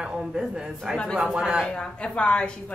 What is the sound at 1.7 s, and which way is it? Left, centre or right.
Speech, centre.